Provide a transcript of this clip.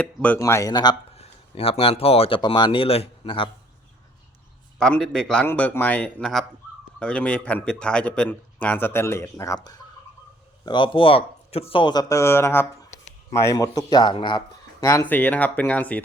เบิกใหม่นะครับนี่ครับ งานท่อจะประมาณนี้เลยนะครับ ปั๊มดิสเบรกหลังเบิกใหม่นะครับแล้วก็จะมีแผ่นปิดท้ายจะเป็นงานสแตนเลสนะครับ แล้วก็พวกชุดโซ่สเตอร์นะครับ ใหม่หมดทุกอย่างนะครับ งานสีนะครับเป็นงานสี